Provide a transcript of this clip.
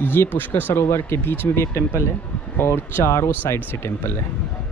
ये पुष्कर सरोवर के बीच में भी एक टेम्पल है और चारों साइड से टेम्पल है।